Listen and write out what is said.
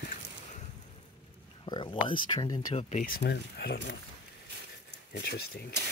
Or it was turned into a basement. I don't know. Interesting.